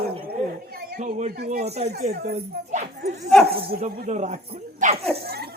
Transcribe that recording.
ఒంటి పోతా అంటే బుధ బుధ రాకుండా.